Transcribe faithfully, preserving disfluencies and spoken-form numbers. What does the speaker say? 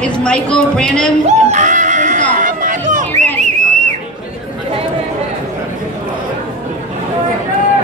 Is Michael Branham and Christopher Zoll. Please be ready.